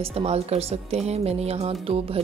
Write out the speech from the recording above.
इस्तेमाल कर सकते हैं। मैंने यहाँ 2 भरे।